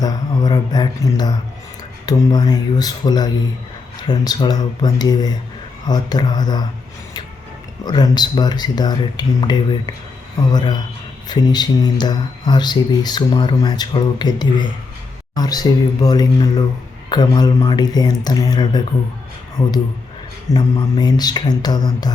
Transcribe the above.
ಅವರ ಬ್ಯಾಟ್ನಿಂದ ತುಂಬಾ ಯೂಸ್ಫುಲ್ಲಾಗಿ ರನ್ಸ್ಗಳು ಬಂದಿವೆ. ಆ ತರಹದ ರನ್ಸ್ ಬಾರಿಸಿದ್ದಾರೆ ಟಿಮ್ ಡೇವಿಡ್. ಅವರ ಫಿನಿಶಿಂಗಿಂದ RCB ಸುಮಾರು ಮ್ಯಾಚ್ಗಳು ಗೆದ್ದಿವೆ. RCB ಬೌಲಿಂಗ್ನಲ್ಲೂ ಕಮಾಲ್ ಮಾಡಿದೆ ಅಂತಲೇ ಹೇಳಬೇಕು. ಹೌದು, ನಮ್ಮ ಮೇನ್ ಸ್ಟ್ರೆಂತ್ ಆದಂತಹ.